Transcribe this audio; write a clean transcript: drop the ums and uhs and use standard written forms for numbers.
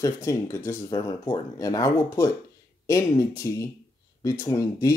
15, because this is very important. And I will put enmity between thee.